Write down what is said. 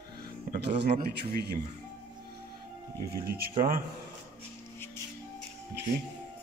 A teraz na piciu vidím. Je vidlička. Počkej.